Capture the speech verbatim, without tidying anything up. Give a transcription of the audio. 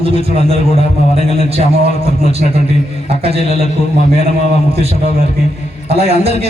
మిత్రులందరూ కూడా, మా వరంగల్ నుంచి అమ్మవారి తరఫున వచ్చినటువంటి అక్క చెల్లెళ్లకు, మా మేనమామ ముక్తేశ్వరరావు గారికి, అలాగే అందరికీ.